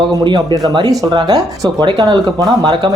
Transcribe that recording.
போக முடியும் அப்படின்ற மாதிரி சொல்றாங்க. ஸோ கொடைக்கானலுக்கு போனால் மறக்காம